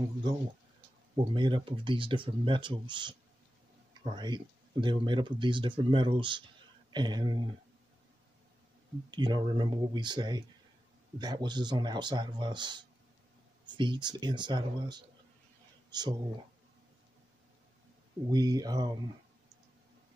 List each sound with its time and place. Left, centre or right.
1.1 s speech: centre
9.1 s speech: centre
18.3 s speech: centre